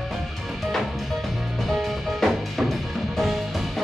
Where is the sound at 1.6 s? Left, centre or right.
Centre.